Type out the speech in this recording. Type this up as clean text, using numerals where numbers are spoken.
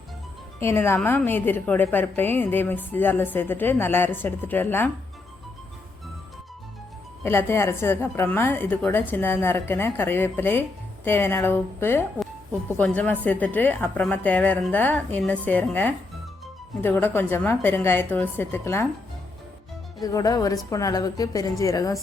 இனி நாம் மீதி இருக்கக்கூடிய பருப்பையும் இதே மிக்ஸி ஜாரில் சேர்த்துட்டு நல்லா அரைச்சி எடுத்துகிட்டு வரலாம். எல்லாத்தையும் அரைச்சதுக்கப்புறமா இது கூட சின்னதாக நறுக்கின கறிவேப்பிலை, தேவையான அளவு உப்பு கொஞ்சமாக சேர்த்துட்டு அப்புறமா தேவை இருந்தால் இன்னும் சேருங்க. இது கூட கொஞ்சமாக பெருங்காயத்தூள் சேர்த்துக்கலாம். இது கூட ஒரு ஸ்பூன் அளவுக்கு பெருஞ்சீரகம்.